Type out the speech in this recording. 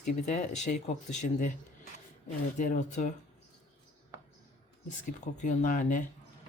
Gibi de şey koktu şimdi. Dereotu. Mis gibi kokuyor nane.